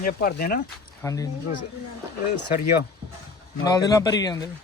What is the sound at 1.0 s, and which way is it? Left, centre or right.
Speech, centre.